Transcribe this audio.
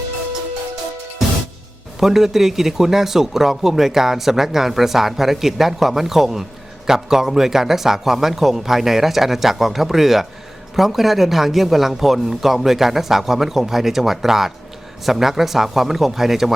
พลเรือตรีกิติคุณนาคสุขรองผู้อำนวยการสำนักงานประสานภารกิจด้านความมั่นคง กับกองอำนวยการรักษาความมั่นคงภายในราชอาณาจักรกองทัพเรือ พร้อมคณะเดินทางเยี่ยมกำลังพลกองอำนวยการรักษาความมั่นคงภายในจังหวัดตราดสำนักรักษาความมั่นคงภายในจังหวัด